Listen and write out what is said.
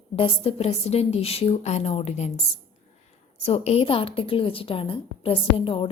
Does the President issue an ordinance? So ഏത് article വെച്ചിട്ടാണ് president?